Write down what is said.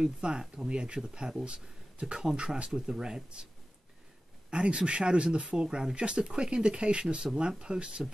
That on the edge of the pebbles to contrast with the reds. Adding some shadows in the foreground and just a quick indication of some lampposts and